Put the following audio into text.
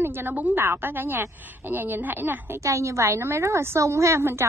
Cho nó bún đọt á cả nhà. Cả nhà nhìn thấy nè, cái cây như vậy nó mới rất là sung ha. Mình trồng.